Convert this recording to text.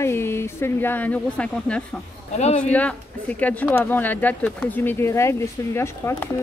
Et celui-là à 1,59 €. Donc celui-là, c'est 4 jours avant la date présumée des règles. Et celui-là, je crois que